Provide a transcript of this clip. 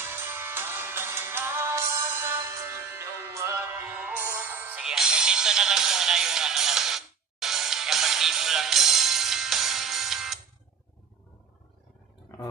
Sige, hanggang dito na lang muna yung ano natin. Kaya pag-demo lang.